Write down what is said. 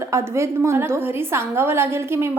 अद्वैत म्हणतो, घरी सांगावं लागेल की मी.